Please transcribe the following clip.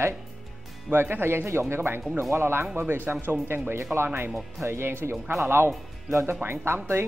Về cái thời gian sử dụng thì các bạn cũng đừng quá lo lắng, bởi vì Samsung trang bị cho cái loa này một thời gian sử dụng khá là lâu, lên tới khoảng 8 tiếng.